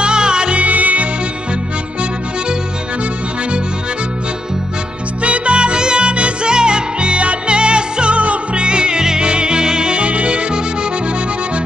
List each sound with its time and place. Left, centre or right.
0.0 s music: right
0.6 s music: right
5.2 s music: right